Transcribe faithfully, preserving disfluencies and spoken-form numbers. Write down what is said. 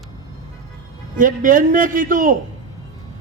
એક બેનને કીધું.